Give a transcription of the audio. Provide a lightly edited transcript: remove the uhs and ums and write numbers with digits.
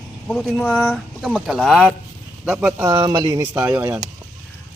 Pulutin mo ah. Huwag kang magkalat. Dapat malinis tayo. Ayan.